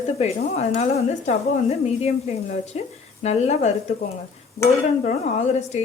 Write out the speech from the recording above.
போயிடும். அதனால் வந்து ஸ்டவ்வை வந்து மீடியம் ஃப்ளேமில் வச்சு நல்லா வறுத்துக்கோங்க. கோல்டன் ப்ரௌன் ஆகிற ஸ்டேஜ்.